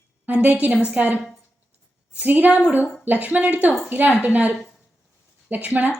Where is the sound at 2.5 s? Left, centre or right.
Centre.